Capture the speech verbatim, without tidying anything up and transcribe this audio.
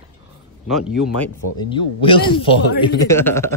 Not you might fall in, you will fall in.